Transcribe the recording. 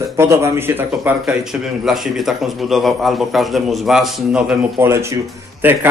Podoba mi się ta koparka i czy bym dla siebie taką zbudował, albo każdemu z Was nowemu polecił. TK.